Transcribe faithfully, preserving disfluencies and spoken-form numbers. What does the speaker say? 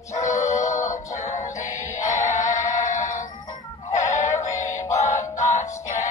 True to the end, hairy but not scared.